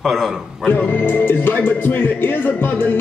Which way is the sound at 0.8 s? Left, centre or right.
Left.